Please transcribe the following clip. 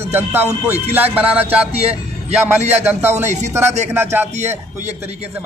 जनता उनको इसी लायक बनाना चाहती है या मान लीजिए जनता उन्हें इसी तरह देखना चाहती है, तो ये एक तरीके से।